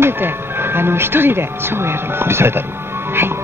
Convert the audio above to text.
めて一人でショーをやるんです。リサイタル。はい。